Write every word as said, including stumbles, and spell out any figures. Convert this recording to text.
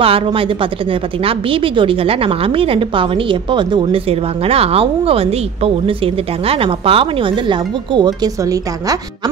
ஆர்வமாக எதிர்பார்த்துட்டு இருந்தது பார்த்தீங்கன்னா பிபி ஜோடிகளை நம்ம அமீர் அண்டு பாவனி எப்போ வந்து ஒன்று சேருவாங்கன்னா அவங்க வந்து இப்போ ஒன்று சேர்ந்துட்டாங்க. நம்ம பாவனி வந்து லவ்வுக்கு ஓகே சொல்லிட்டாங்க.